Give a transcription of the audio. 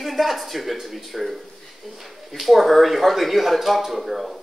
Even that's too good to be true. Before her, you hardly knew how to talk to a girl.